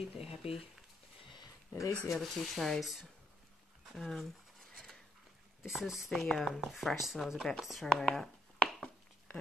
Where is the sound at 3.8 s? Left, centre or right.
Centre.